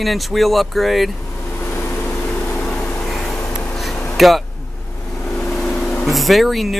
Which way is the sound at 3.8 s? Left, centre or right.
Centre.